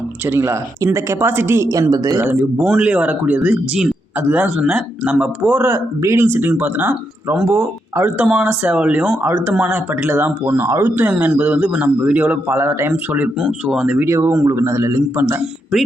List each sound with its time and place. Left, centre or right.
0.3 s a man's voice: right
1.9 s speech: right
2.6 s speech: centre
5.7 s speech: right
6.2 s a man's voice: right
8.2 s a man's voice: centre
10.6 s speech: right
10.8 s a man's voice: right
13.4 s speech: centre
14.0 s a man's voice: right
15.1 s a man's voice: right